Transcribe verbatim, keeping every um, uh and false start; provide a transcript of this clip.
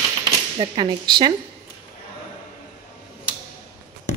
the connection.